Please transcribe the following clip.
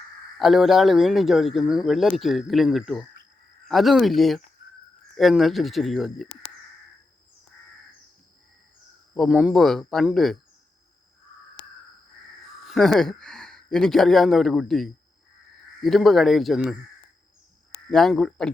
അതിൽ ഒരാൾ വീണ്ടും ചോദിക്കുന്നു, വെള്ളരിക്കെങ്കിലും കിട്ടുമോ? അതും ഇല്ലേ എന്ന് തിരിച്ചൊരു ചോദ്യം. അപ്പോൾ മുമ്പ് പണ്ട് എനിക്കറിയാവുന്ന ഒരു കുട്ടി ഇരുമ്പ് കടയിൽ ചെന്ന് ഞാൻ.